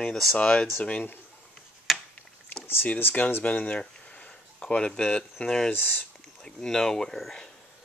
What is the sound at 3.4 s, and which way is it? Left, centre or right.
Speech, left.